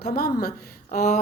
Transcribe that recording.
Tamam mı?